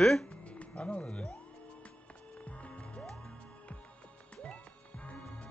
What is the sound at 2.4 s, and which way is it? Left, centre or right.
Music, left.